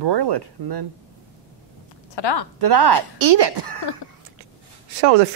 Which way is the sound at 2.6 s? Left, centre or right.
Right.